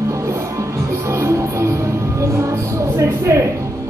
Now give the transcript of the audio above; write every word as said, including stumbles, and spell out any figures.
Sixteen.